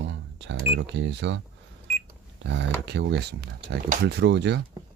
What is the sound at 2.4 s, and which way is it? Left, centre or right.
Speech, right.